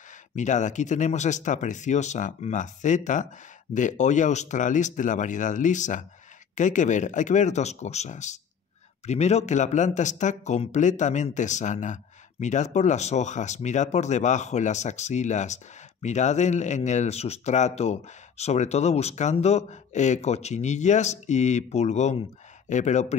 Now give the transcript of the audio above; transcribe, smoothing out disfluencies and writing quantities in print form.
Mirad, aquí tenemos esta preciosa maceta de Hoya australis de la variedad lisa. ¿Qué hay que ver? Hay que ver dos cosas. Primero, que la planta está completamente sana. Mirad por las hojas, mirad por debajo en las axilas, mirad en el sustrato, sobre todo buscando cochinillas y pulgón. Pero